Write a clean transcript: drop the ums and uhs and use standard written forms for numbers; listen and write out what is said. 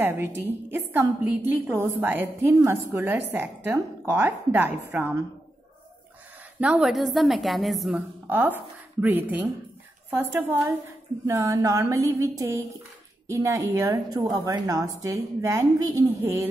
Cavity is completely closed by a thin muscular septum called diaphragm. Now what is the mechanism of breathing? First of all, normally we take in a air through our nostril. When we inhale